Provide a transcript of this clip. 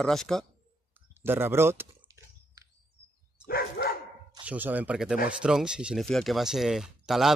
Rasca de rebrot. Això ho sabem perquè té molts troncs i significa que va ser talada.